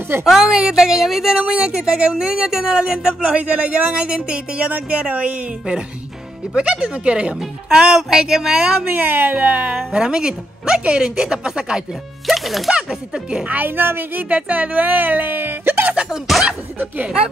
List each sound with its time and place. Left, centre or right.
0.2 s a woman's voice: centre
1.4 s speech: right
8.8 s speech: right
9.8 s a woman's voice: centre
12.3 s speech: centre
12.7 s a woman's voice: centre
13.5 s a woman's voice: right
14.3 s speech: right
16.1 s speech: centre